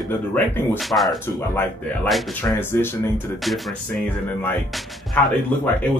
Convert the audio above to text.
The directing was fire too. I like that. I like the transitioning to the different scenes and then like how they look like it was.